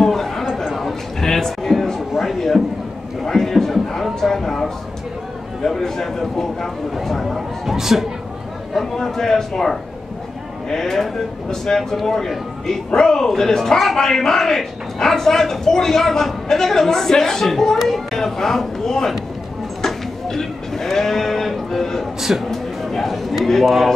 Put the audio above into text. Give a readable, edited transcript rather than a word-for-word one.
Out of bounds. Pass. Is right hip. The Pioneers are out of timeouts. The Governors have their full complement of timeouts. From the left hash mark. And the snap to Morgan. He throws. It is caught by Imanic outside the 40-yard line. And they're going to mark it at the 40. And about one. And wow.